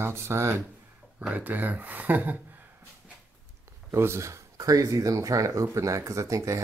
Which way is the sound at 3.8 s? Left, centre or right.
Right.